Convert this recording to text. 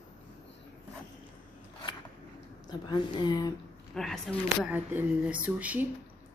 طبعا راح أسوي بعد السوشي.